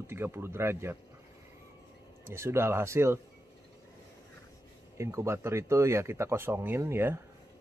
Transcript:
30 derajat. Ya sudah, hasil inkubator itu ya kita kosongin ya.